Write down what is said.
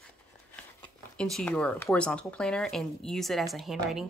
into your horizontal planner and use it as a handwriting